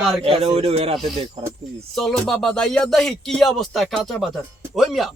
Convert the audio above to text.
এটা ওইটা এর হাতে দে খরাত। চলো বাবা, দাইয়া দাহি কি অবস্থা কাঁচা বাজার। ওই মিয়া।